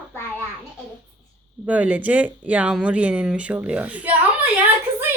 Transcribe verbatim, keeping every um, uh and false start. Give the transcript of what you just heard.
Yani evet. Böylece Yağmur yenilmiş oluyor. Ya ama ya kızın.